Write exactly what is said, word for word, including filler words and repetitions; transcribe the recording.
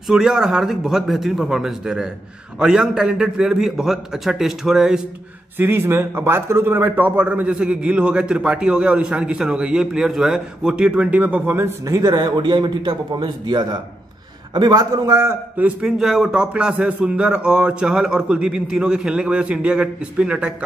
सूर्या और हार्दिक बहुत बेहतरीन परफॉर्मेंस दे रहे हैं और young talented player भी बहुत अच्छा टेस्ट हो रहा है इस सीरीज में। अब बात करूं तो मेरे भाई टॉप ऑर्डर में जैसे कि गिल हो गया, त्रिपाठी हो गया और ईशान किशन हो गया, ये प्लेयर जो है वो टी ट्वेंटी में परफॉर्मेंस नहीं दे रहा है, O D I में ठीक ठाक परफॉर्मेंस दिया था। अभी बात करूंगा तो स्पिन जो है वो टॉप क्लास है, सुंदर और चहल और कुलदीप इन तीनों के खेलने की वजह से इंडिया का स्पिन अटैक।